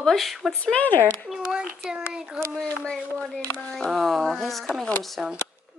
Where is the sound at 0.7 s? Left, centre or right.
Left.